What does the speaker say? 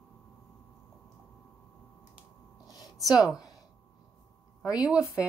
So, are you a fan?